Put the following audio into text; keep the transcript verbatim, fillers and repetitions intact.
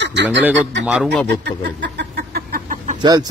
लंगड़े को मारूंगा बहुत पकड़ के। चल।